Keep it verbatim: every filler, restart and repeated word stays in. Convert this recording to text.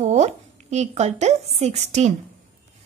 Four equal to sixteen.